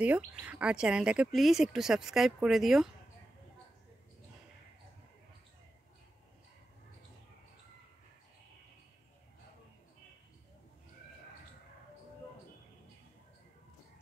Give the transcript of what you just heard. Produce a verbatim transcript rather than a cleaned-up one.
দিও, আর চ্যানেলটাকে প্লিজ একটু সাবস্ক্রাইব করে দিও।